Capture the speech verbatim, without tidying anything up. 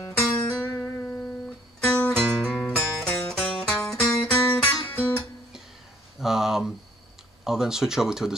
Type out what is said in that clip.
Um, I'll then switch over to the